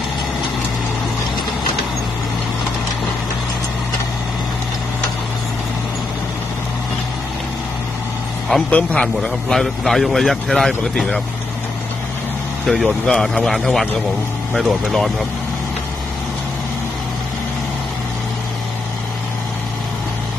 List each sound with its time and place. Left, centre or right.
8.7 s a man's voice: centre
12.6 s a man's voice: centre